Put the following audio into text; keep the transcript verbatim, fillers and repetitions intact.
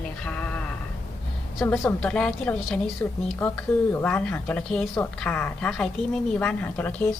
เลยค่ะ ส่วนผสมตัวแรกที่เราจะใช้ในสูตรนี้ก็คือว่านหางจระเข้สดค่ะ ถ้าใครที่ไม่มีว่านหางจระเข้